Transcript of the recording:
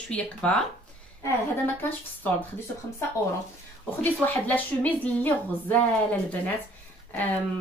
شوية كبار. هذا ما كانش في ال solde، خديته ب 5 اورو. وخديت واحد la chemise اللي غزاله البنات.